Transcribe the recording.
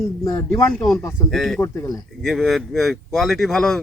Demand কেমন পাচ্ছেন বিক্রি করতে গেলে? কোয়ালিটি ভালো।